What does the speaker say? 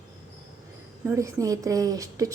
ನೋಡಿ ಸ್ನೇಹಿತರೆ, ಎಷ್ಟು.